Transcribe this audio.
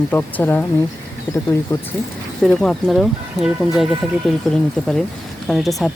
টব ছাড়া আমি এটা তৈরি করছি। তো এরকম আপনারাও এরকম জায়গা থাকলে তৈরি করে নিতে পারেন, কারণ এটা ছাদ।